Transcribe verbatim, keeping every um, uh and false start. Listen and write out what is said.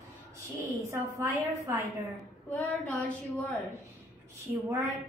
She is a firefighter. Where does she work? She works.